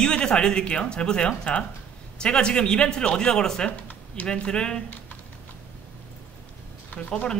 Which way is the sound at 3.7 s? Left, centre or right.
Left.